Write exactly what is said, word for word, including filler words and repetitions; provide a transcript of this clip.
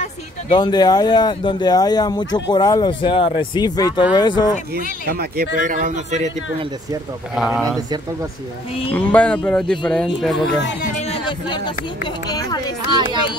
Donde haya, donde haya mucho coral, o sea, arrecife y todo eso. Aquí, cama, aquí puede grabar una serie tipo en el desierto, porque ah. En el desierto algo así. ¿Eh? Bueno, pero es diferente porque... En el desierto sí es que es arrecife.